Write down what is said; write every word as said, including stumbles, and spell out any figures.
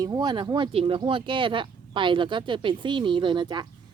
หัวนะหัวจริงหรือหัวแก้ถ้าไปแล้วก็จะเป็นซี่นี้เลยนะจ๊ะ